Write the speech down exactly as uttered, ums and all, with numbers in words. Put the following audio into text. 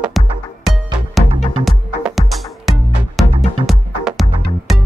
(no speech)